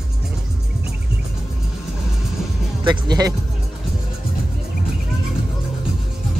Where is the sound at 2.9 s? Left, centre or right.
Centre.